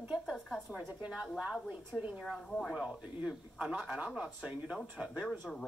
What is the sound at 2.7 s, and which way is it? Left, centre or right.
A man's voice, centre.